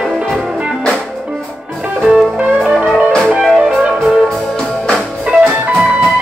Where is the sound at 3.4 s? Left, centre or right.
Centre.